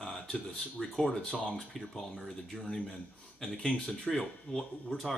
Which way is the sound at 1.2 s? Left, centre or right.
Left.